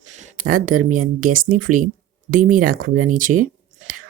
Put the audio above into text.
આ દરમિયાન ગેસની ફ્લેમ ધીમી રાખવાની છે.